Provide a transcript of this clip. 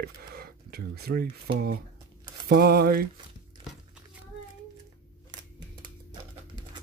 2, 3, 4, 5.